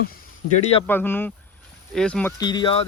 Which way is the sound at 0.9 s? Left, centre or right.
Centre.